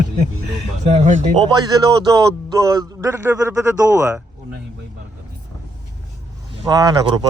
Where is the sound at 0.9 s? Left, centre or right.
Centre.